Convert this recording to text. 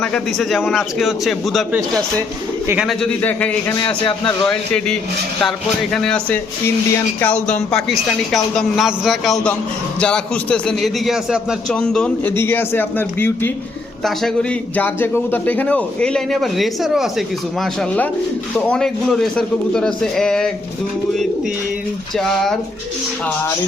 দিছে, যেমন আজকে হচ্ছে বুদাপেস্ট আছে, এখানে যদি দেখাই এখানে আছে আপনার রয়্যাল টেডি, তারপর এখানে আছে ইন্ডিয়ান কালদম, পাকিস্তানি কালদম, নাজরা কালদম যারা খুঁজতেছেন। এদিকে আছে আপনার চন্দন, এদিকে আছে আপনার বিউটি। তা আশা করি যার যে কবুতরটা এখানে, ও এই লাইনে আবার রেসারও আছে কিছু মাশাল্লাহ। তো অনেকগুলো রেসার কবুতর আছে, 1 2 3 4 আর।